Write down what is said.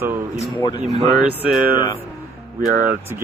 So It's more than immersive. Yeah. We are together.